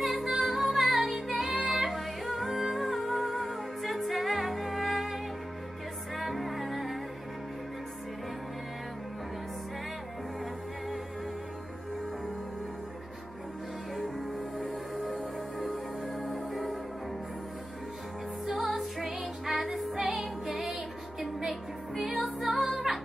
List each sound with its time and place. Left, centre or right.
0.0 s music: centre
1.9 s music: centre
15.7 s music: left
18.5 s music: centre